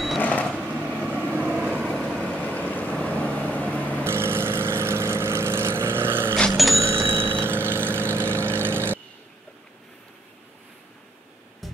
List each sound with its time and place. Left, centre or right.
0.2 s sewing machine: left
0.6 s vehicle: right
2.1 s vehicle: left
2.4 s vehicle: left
4.0 s vehicle: right
6.5 s a sound: centre
6.8 s bicycle bell: right
11.6 s music: centre